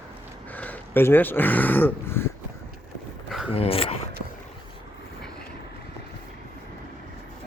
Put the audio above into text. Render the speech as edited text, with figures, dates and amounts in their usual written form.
Weźmiesz?